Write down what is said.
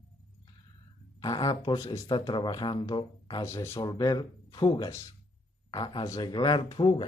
AAPOS está trabajando a resolver fugas, a arreglar fugas.